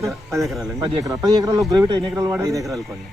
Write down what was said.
10 ఎకరాలు. 10 ఎకరాలు. 10 ఎకరాల్లో గ్రోవిటా ఎన్ని ఎకరాలు వాడారు? 5 ఎకరాలు కొన్ని.